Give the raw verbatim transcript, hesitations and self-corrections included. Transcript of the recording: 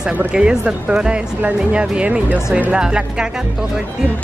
Porque ella es doctora, es la niña bien y yo soy la, la caga todo el tiempo.